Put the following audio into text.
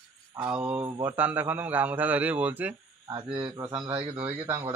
ଆଉ ବର୍ତ୍ତମାନ ଦେଖନ୍ତୁ, ମୁଁ ଗାମୁଛା ଧରିକି ବୁଲୁଛି। ଆଜି ପ୍ରଶାନ୍ତ ଭାଇକି ଧୋଇକି ତାଙ୍କ।